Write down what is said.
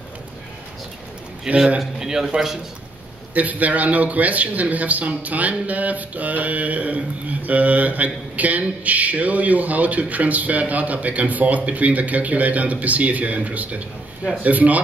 Any other questions? If there are no questions and we have some time left, I can show you how to transfer data back and forth between the calculator and the PC if you're interested. Yes. If not,